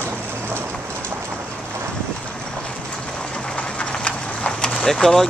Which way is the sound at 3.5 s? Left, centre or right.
Centre.